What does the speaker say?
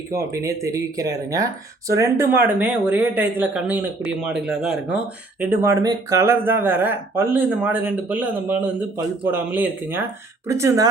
அப்படின்னே தெரிவிக்கிறாருங்க. ஸோ ரெண்டு மாடுமே ஒரே டயத்தில் கண்ணு இணக்கூடிய மாடுகளாக தான் இருக்கும். ரெண்டு மாடுமே கலர் தான் வேறு. பல்லு இந்த மாடு ரெண்டு பல்லு, அந்த மாடு வந்து பல் போடாமலே இருக்குங்க. பிடிச்சிருந்தா.